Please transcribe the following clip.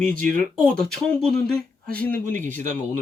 이미지를 나 처음 보는데 하시는 분이 계시다면 오늘.